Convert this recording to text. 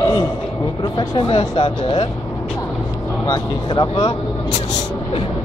Hey, hoe professioneel staat het, hè? Maak je grappen?